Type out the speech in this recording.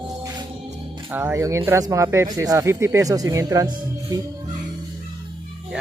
Yung entrance mga peps is 50 pesos yung entrance fee.